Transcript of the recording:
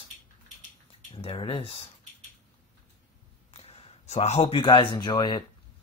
And there it is. So I hope you guys enjoy it.